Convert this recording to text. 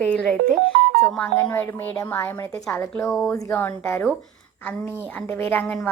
అయితే. సో మా అంగన్వాడీ మేడం ఆయమ్మనైతే చాలా క్లోజ్గా ఉంటారు. అన్నీ అంటే వేరే అంగన్వాడీ.